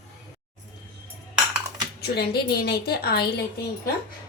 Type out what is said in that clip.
చూడండి, నేనైతే ఆయిల్ అయితే ఇంకా